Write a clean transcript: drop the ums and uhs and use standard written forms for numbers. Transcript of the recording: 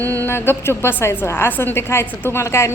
गपचूप बसायचं, असं ते खायचं. तुम्हाला काय.